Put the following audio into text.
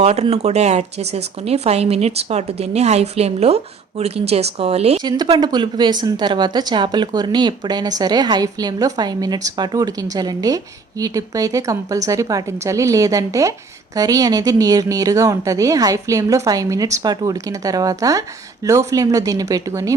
వాటర్ను కూడా యాడ్ చేసేసుకుని 5 మినిట్స్ పాటు దీన్ని హై ఫ్లేమ్లో ఉడికించేసుకోవాలి. చింతపండు పులుపు వేసిన తర్వాత చేపల కూరని ఎప్పుడైనా సరే హై ఫ్లేమ్లో 5 మినిట్స్ పాటు ఉడికించాలండి. ఈ టిప్ అయితే కంపల్సరీ పాటించాలి, లేదంటే కర్రీ అనేది నీరు నీరుగా ఉంటుంది. హై ఫ్లేమ్లో 5 మినిట్స్ పాటు ఉడికిన తర్వాత లో ఫ్లేమ్లో దీన్ని పెట్టుకుని.